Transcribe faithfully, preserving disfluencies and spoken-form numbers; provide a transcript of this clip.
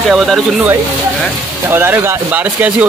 क्या बता रहे हो चुन्नू भाई, क्या बता रहे हो? बारिश कैसी हो?